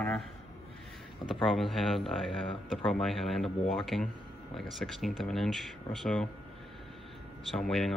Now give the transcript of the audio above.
But the problem I had, I ended up walking like a 16th of an inch or so. So I'm waiting.